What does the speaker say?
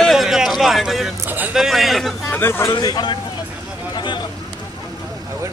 అందరి.